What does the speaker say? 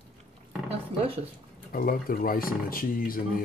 That's delicious. I love the rice and the cheese and the.